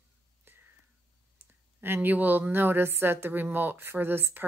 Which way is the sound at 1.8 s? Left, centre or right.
Right.